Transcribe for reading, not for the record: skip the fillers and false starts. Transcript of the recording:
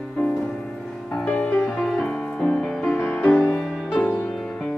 (no speech)